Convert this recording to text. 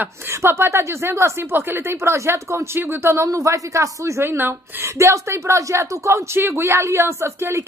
Papai está dizendo assim porque ele tem projeto contigo e o teu nome não vai ficar sujo, hein, não. Deus tem projeto contigo e alianças que ele